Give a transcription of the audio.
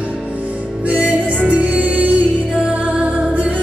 Vestida.